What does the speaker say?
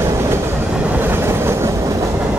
(no speech)